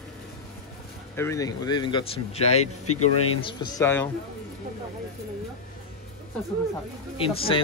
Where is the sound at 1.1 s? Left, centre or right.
Centre.